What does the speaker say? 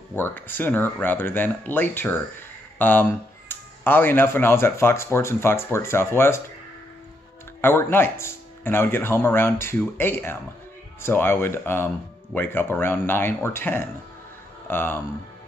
Work sooner rather than later. Oddly enough, when I was at Fox Sports and Fox Sports Southwest, I worked nights, and I would get home around 2 a.m. So I would wake up around 9 or 10.